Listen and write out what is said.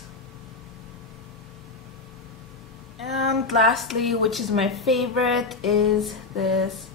And lastly, which is my favorite, is this